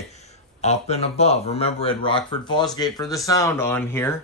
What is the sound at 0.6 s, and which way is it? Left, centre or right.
Speech, centre.